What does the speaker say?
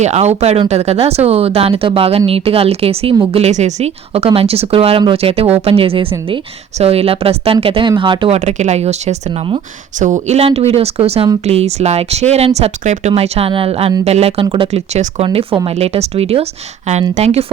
ఆవు పేడ ఉంటుంది కదా, సో దానితో బాగా నీట్గా అలికేసి ముగ్గులేసేసి ఒక మంచి శుక్రవారం రోజు అయితే ఓపెన్ చేసేసింది. సో ఇలా ప్రస్తుతానికైతే మేము హాట్ వాటర్కి ఇలా యూస్ చేస్తున్నాము. సో ఇలాంటి వీడియోస్ కోసం please like, share and subscribe to my channel and bell icon కూడా క్లిక్ చేసుకోండి for my latest videos. And thank you.